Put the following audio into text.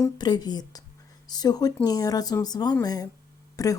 Привіт! Сьогодні разом з вами.